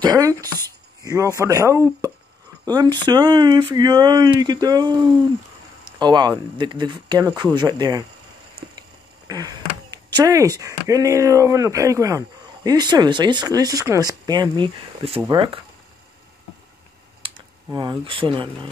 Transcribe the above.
Thanks, you're for the help. I'm safe. Yay, get down. Oh wow, the Gamma crew is right there. Chase, you're needed over in the playground. Are you serious? Are you just gonna spam me with the work? Wow, you're so not nice.